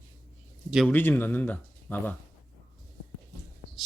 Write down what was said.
이제 우리 집 넣는다. 봐봐.